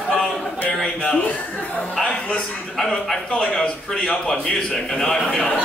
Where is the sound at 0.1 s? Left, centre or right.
Centre.